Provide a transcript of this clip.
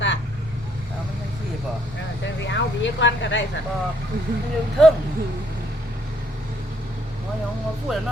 เอามันจังซี่บ่ เออจังสิเอาบีก่อนก็ได้สัตว์ บ่มันอยู่เทิง หัวหยองหัวฟูแล้วเนาะ